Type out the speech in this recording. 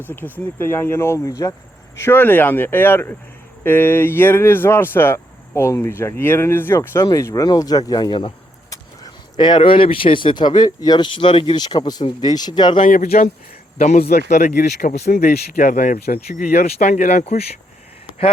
Kesinlikle yan yana olmayacak. Şöyle yani eğer yeriniz varsa olmayacak. Yeriniz yoksa mecburen olacak yan yana. Eğer öyle bir şeyse tabii yarışçılara giriş kapısını değişik yerden yapacaksın. Damızlıklara giriş kapısını değişik yerden yapacaksın. Çünkü yarıştan gelen kuş her